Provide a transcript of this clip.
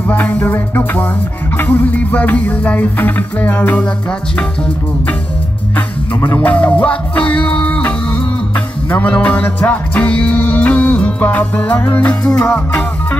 I'm the red no one. I could live a real life if you play a role, I got you to the bone. No man wanna walk for you. No man wanna talk to you. Babylon need to rock.